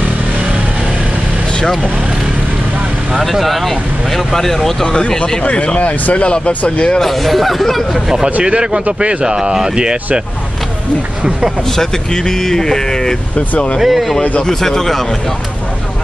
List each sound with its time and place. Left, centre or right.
3.2 s speech: centre
4.9 s speech: centre
5.4 s speech: left
7.0 s speech: centre
8.5 s speech: right
11.7 s speech: centre
13.7 s speech: centre
14.4 s speech: centre